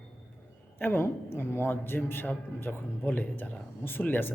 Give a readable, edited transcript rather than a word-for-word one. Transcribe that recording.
এবং মুয়াজ্জিম সাহেব যখন বলে, যারা মুসল্লি আছে।